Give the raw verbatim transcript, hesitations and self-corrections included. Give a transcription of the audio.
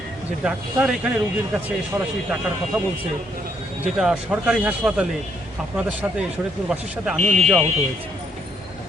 যে ডাক্তার এখানে রোগীর কাছে সরাসরি টাকার কথা বলছে, যেটা সরকারি হাসপাতালে আপনাদের সাথে শরীয়তপুরবাসীর সাথে আমিও নিজে আহত হয়েছি।